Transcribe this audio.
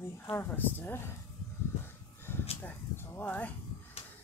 Harvested back in July.